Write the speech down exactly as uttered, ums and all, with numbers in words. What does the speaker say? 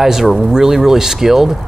Guys that are really, really skilled.